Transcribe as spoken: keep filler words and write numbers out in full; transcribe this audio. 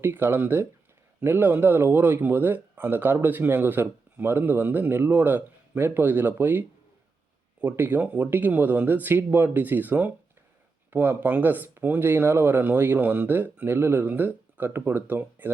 கலந்து நெல்லை வந்து அதில் ஊற வைக்கும்போது அந்த கார்போடோக்சின் மேங்கோசெப் மருந்து வந்து நெல்லோட மேற்பகுதியில் போய் ஒட்டிக்கும். ஒட்டிக்கும் போது வந்து சீட் பாட் டிசீஸும் பங்கஸ் பூஞ்சையினால் வர நோய்களும் வந்து நெல்லிலிருந்து கட்டுப்படுத்தும். இதை.